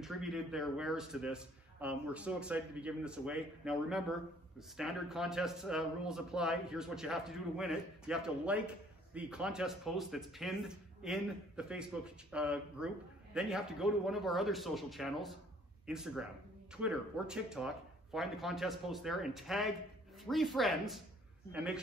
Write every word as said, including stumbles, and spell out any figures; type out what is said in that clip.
Contributed their wares to this. Um, we're so excited to be giving this away. Now remember, the standard contest uh, rules apply. Here's what you have to do to win it. You have to like the contest post that's pinned in the Facebook uh, group. Then you have to go to one of our other social channels, Instagram, Twitter, or TikTok, find the contest post there and tag three friends and make